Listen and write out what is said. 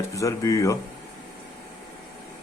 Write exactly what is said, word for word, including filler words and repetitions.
Güzel büyüyor.